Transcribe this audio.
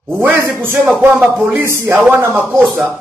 Huwezi kusema kwamba polisi hawana makosa.